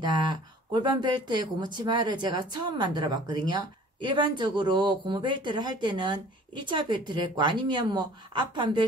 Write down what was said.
골반 벨트의 고무치마를 제가 처음 만들어 봤거든요. 일반적으로 고무벨트를 할 때는 1차 벨트를 했고 아니면 뭐 앞판 벨트.